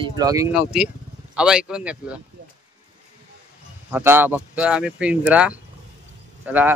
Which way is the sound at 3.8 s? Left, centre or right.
Centre.